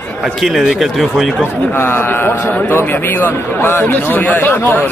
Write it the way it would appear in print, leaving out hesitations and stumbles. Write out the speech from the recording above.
¿A quién le dedica el triunfo, Nico? A todos mis amigos, a mi papá, a mi novia y a todos.